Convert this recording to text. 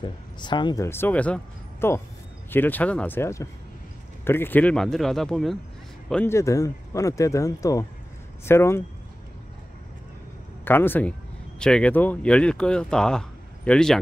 상황들 속에서 또 길을 찾아 나서야죠. 그렇게 길을 만들어 가다 보면 언제든 어느 때든 또 새로운 가능성이 저에게도 열릴 거다. 열리지.